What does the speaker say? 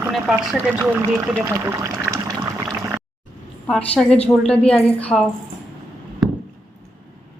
মানে পাট শাকের ঝোল দিয়ে খেতে থাকো। পাট শাকের ঝোলটা দিয়ে আগে খাও।